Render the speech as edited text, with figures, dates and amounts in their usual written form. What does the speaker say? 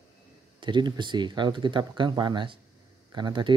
Jadi ini besi, kalau kita pegang panas karena tadi